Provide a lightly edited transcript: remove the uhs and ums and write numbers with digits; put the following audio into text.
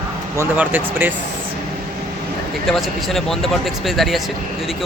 Vande Bharat express দেখতে পাচ্ছ, পিছনে বন্দে ভারত এক্সপ্রেস দাঁড়িয়ে আছে। যদি কেউ